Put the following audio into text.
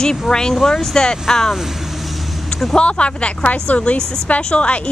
Jeep Wranglers that qualify for that Chrysler lease special. I